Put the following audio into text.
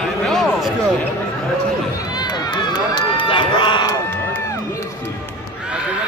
Let's go.